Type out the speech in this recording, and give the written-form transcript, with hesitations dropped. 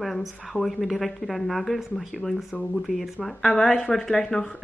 Weil sonst verhaue ich mir direkt wieder einen Nagel. Das mache ich übrigens so gut wie jedes Mal. Aber ich wollte gleich noch